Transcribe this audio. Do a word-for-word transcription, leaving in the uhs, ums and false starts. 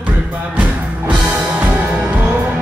Brick by brick.